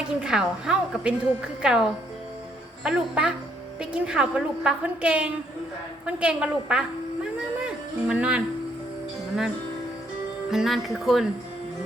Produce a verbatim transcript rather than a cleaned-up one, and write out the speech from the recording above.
กินข้าวเฮาก็เป็นทุกข์คือเก่า ปะลูกปะไปกินข้าวปะลูกปะคนเก่ง คนเก่งปะลูกปะมามามามันนอน มันนอน มันนอนคือคน